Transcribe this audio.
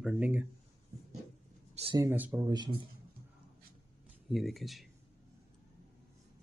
Printing है, same as per original. ये देखें जी।